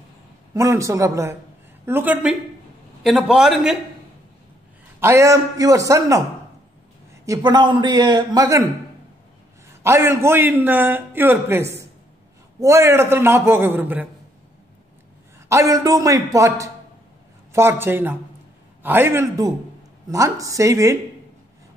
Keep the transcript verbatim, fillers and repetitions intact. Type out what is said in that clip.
முல்லன் சொல்கிறாப்புல, Look at me, என்னை பாருங்க. I am your son now. இப்போ நான் உன்னுடைய மகன். I will go in your place. ஓ இடத்துல நான் போக விரும்புகிறேன். I will do my part for China. I will do, நான் செய்வேன்.